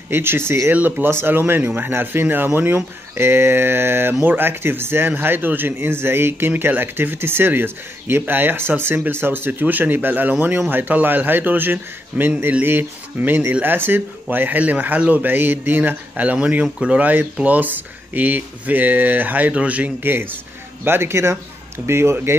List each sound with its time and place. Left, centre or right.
0.1 s speech: right
0.7 s a man's voice: right